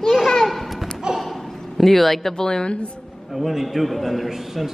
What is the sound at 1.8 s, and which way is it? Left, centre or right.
Speech, centre.